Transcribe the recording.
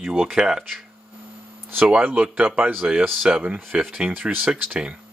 you will catch. So I looked up Isaiah 7:15 through 16.